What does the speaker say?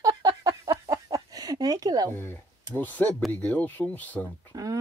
Hein, Quilão? É. Você briga, eu sou um santo.